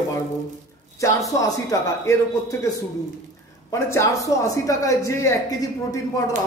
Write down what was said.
পারবো। 480 টাকা এর ওপর থেকে শুরু, মানে 480 টাকায় যে 1 KG protein powder.